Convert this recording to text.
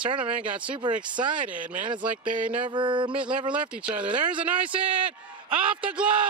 Tournament got super excited, man. It's like they never left each other. There's a nice hit off the glove.